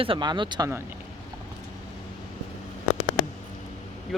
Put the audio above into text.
15,000원이에요.